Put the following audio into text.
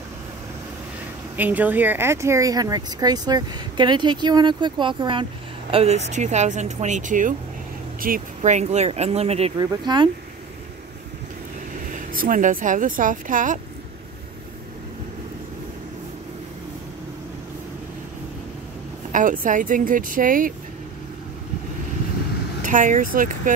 Angel here at Terry Henricks Chrysler. Gonna take you on a quick walk around of this 2022 Jeep Wrangler Unlimited Rubicon. This one does have the soft top. Outside's in good shape. Tires look good.